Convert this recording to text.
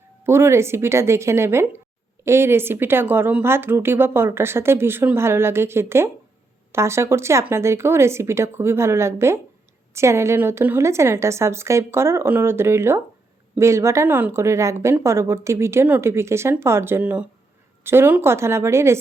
পুরো রেসিপিটা দেখে নেবেন। এই রেসিপিটা গরম ভাত, রুটি বা পরোটার সাথে ভীষণ ভালো লাগে খেতে। তো আশা করছি আপনাদেরকেও রেসিপিটা খুবই ভালো লাগবে। চ্যানেলে নতুন হলে চ্যানেলটা সাবস্ক্রাইব করার অনুরোধ রইল। Bell button on করে রাখবেন পরবর্তী ভিডিও নোটিফিকেশান পাওয়ার জন্য। চলুন কথা না বাড়িয়ে।